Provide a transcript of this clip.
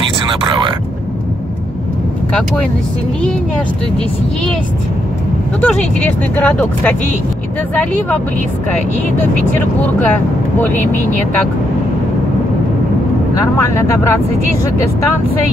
Направо. Какое население, что здесь есть. Ну, тоже интересный городок, кстати, и до залива близко, и до Петербурга более-менее так нормально добраться. Здесь же станция.